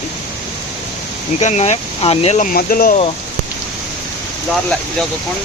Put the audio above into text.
ఇంకా ఆ నీళ్ళ మధ్యలో దారిలే. ఇది ఒక కొండ.